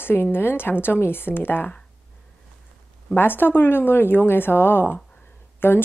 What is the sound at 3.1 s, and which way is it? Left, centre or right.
A woman's voice, left.